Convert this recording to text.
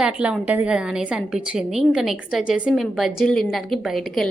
అట్లా ఉంటుంది కదా అనేసి అనిపించింది. ఇంకా నెక్స్ట్ వచ్చేసి మేము బజ్జీలు తినడానికి బయటకు.